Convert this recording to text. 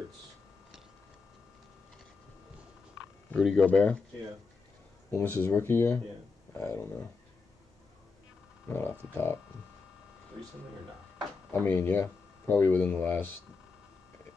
Rudy Gobert? Yeah. When was his rookie year? Yeah. I don't know. Not off the top. Recently or not? I mean, yeah. Probably within the last